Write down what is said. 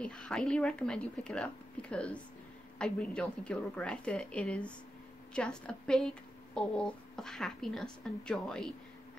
I highly recommend you pick it up because I really don't think you'll regret it. It is just a big ball of happiness and joy.